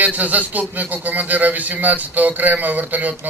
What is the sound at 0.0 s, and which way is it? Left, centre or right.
Speech, right.